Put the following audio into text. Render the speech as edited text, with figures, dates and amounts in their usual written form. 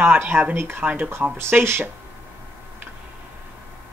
Have any kind of conversation.